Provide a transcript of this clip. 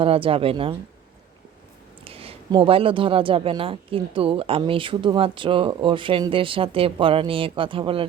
যাবে না, মোবাইলও ধরা যাবে না। কিন্তু আমি শুধুমাত্র ওর ফ্রেন্ডদের সাথে পড়া নিয়ে কথা বলার।